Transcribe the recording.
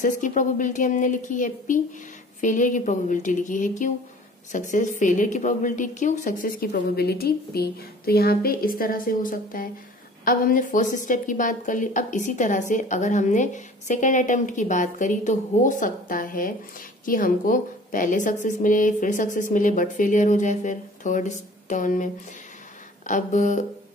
Success की probability हमने लिखी है P, failure की प्रोबेबिलिटी लिखी है Q, success failure की probability Q, success की प्रोबेबिलिटी P। तो यहाँ पे इस तरह से हो सकता है। अब हमने फर्स्ट स्टेप की बात कर ली। अब इसी तरह से अगर हमने सेकेंड अटेम्प्ट की बात करी तो हो सकता है कि हमको पहले सक्सेस मिले, फिर सक्सेस मिले, बट फेलियर हो जाए फिर थर्ड टर्न में। अब।